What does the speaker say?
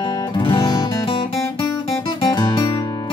(no speech)